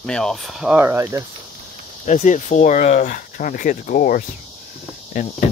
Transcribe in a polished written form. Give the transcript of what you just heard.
Me off. All right, that's it for trying to catch gorse in